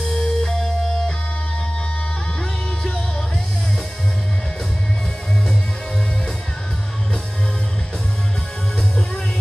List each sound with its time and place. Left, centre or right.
0.2 s music: centre